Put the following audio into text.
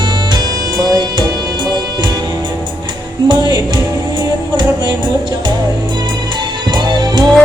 ไม่ตกไม่เปลี่ยน ไม่เพียนรักในหัวใจ ผ่านพ้